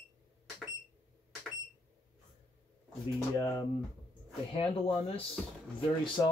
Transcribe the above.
The handle on this, very solid.